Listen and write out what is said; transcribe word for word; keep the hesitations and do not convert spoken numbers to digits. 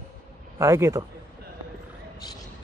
Ahí quieto.